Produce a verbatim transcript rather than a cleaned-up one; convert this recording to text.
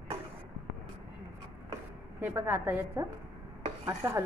हे बघा, आता याचं असं हल.